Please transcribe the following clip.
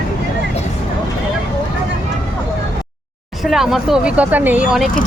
আসলে আমার তো অভিজ্ঞতা নেই, অনেকে।